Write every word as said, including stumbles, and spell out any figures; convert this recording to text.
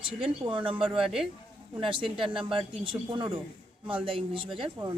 ছিলেন পনেরো নম্বর ওয়ার্ডের, ওনার সেন্টার নাম্বার তিনশো পনেরো, মালদা ইংলিশ বাজার পনেরো।